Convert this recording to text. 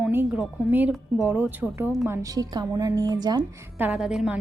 অনেক রকমের বড় ছোট মানসিক কামনা নিয়ে যান, তারা তাদের।